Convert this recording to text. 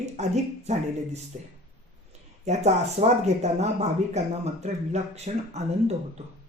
अधिक झालेले दिसते. याचा आस्वाद घेताना भाविकांना मात्र विलक्षण आनंद होतो.